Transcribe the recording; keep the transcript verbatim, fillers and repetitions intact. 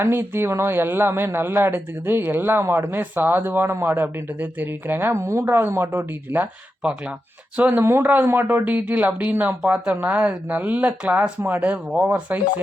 தண்ணி தீவனம் எல்லாமே நல்லா எடுத்துக்குது. எல்லா மாடுமே சாதுவான மாடு அப்படின்றது தெரிவிக்கிறாங்க. மூன்றாவது மாட்டோ டீட்டெயிலாக பார்க்கலாம். ஸோ இந்த மூன்றாவது மாட்டோ டீட்டெயில் அப்படின்னு நான் பார்த்தோம்னா, நல்ல கிளாஸ் மாடு, ஓவர் சைஸ்.